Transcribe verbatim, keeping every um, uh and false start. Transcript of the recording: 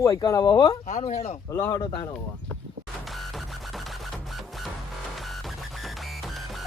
વૈકણ હવે હો. સારું હેડો. હલો હડો તાણો હવે.